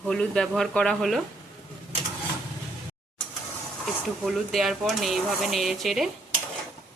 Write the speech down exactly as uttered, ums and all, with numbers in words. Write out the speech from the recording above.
হলুদ ব্যবহার করা হলো। একটু হলুদ দেওয়ার পর এইভাবে নেড়ে চেড়ে।